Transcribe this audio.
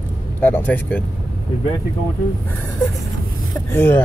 That don't taste good. Is Betsy going too? Yeah.